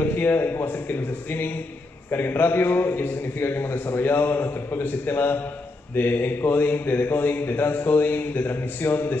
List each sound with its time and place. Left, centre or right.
0.0 s a man's voice: left